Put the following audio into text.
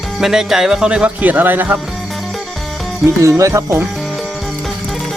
ไม่แน่ใจว่าเขาเรียกว่าเขียดอะไรนะครับ มีอึ่งด้วยครับผม